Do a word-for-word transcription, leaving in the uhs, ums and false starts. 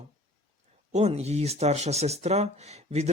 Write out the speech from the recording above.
Он її старша сестра.